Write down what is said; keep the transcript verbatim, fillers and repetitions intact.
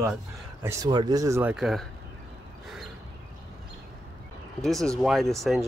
God, I swear this is like a, this is why this engine.